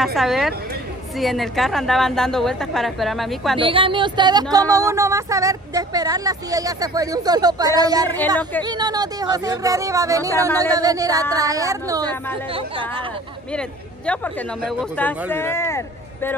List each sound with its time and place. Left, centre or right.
0.0 s a woman's voice: centre
3.5 s speech: centre
13.5 s speech: centre